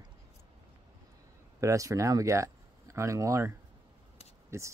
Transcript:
But as for now, we got running water. It's